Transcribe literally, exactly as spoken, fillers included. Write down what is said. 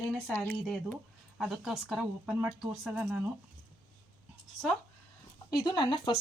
ಏನೇ ಸ್ಯಾರಿ ಇದೆ ಅದು, ಅದಕ್ಕೋಸ್ಕರ ಓಪನ್ ಮಾಡಿ ತೋರಿಸಲ್ಲ ನಾನು. ಸೊ ಇದು ನನ್ನ ಫಸ್ಟ್.